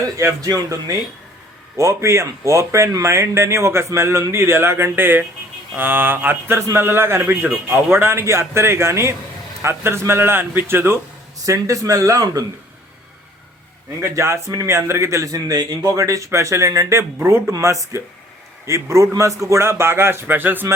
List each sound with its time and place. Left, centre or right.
0.0 s speech: right
1.7 s a man's voice: right
7.5 s speech: centre
7.9 s a man's voice: right
11.4 s speech: right
14.0 s speech: right